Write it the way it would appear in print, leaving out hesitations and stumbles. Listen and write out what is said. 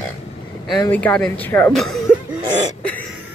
And we got in trouble.